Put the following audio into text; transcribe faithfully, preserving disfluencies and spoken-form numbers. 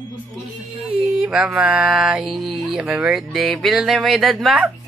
Eee, Mama, eee, happy birthday. Pila na yung may edad, ma?